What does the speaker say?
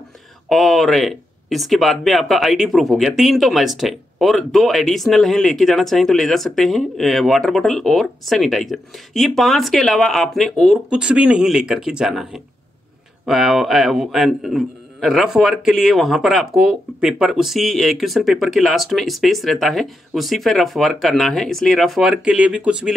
और इसके बाद में आपका आईडी प्रूफ हो गया। 3 तो मस्ट है और 2 एडिशनल हैं, लेके जाना चाहें तो ले जा सकते हैं, वाटर बॉटल और सैनिटाइजर। ये 5 के अलावा आपने और कुछ भी नहीं लेकर के जाना है। रफ वर्क के लिए वहां पर आपको पेपर उसी क्वेश्चन पेपर के लास्ट में स्पेस रहता है, उसी पे रफ वर्क करना है, इसलिए रफ वर्क के लिए भी कुछ भी।